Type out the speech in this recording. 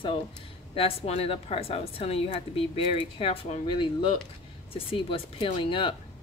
So that's one of the parts I was telling you, you have to be very careful and really look to see what's peeling up.